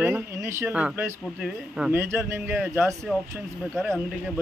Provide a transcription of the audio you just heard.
Initial replies ಕೊಡ್ತೀವಿ. Major ನಿಮಗೆ ಜಾಸ್ತಿ ಆಪ್ಷನ್ಸ್ ಬೇಕಾದ್ರೆ ಅಂಗಡಿಗೆ.